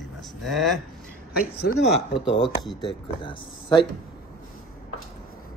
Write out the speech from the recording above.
ますね。はい、それでは音を聞いてください。